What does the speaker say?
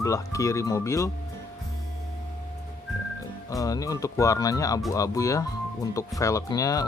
Sebelah kiri mobil. Ini untuk warnanya abu-abu ya. Untuk velgnya,